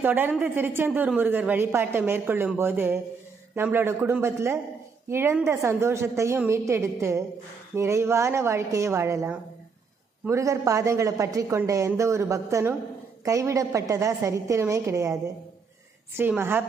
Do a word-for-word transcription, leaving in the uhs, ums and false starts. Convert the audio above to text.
தொடர்ந்து திருச்செந்தூர் முருகர் வழிபாட்டை மேற்கொள்ளும் போது நம்மளோட குடும்பத்தில் இழந்த சந்தோஷத்தையும் மீட்டெடுத்து நிறைவான வாழ்க்கையை வாழலாம். முருகர் பாதங்களை பற்றி கொண்ட எந்த ஒரு பக்தனும் கைவிடப்பட்டதா சரித்திரமே கிடையாது. ஸ்ரீ மகா.